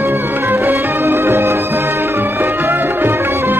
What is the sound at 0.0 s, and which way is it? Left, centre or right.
Music, right.